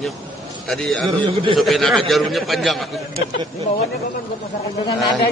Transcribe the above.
Tadi anu, supaya jarumnya panjang.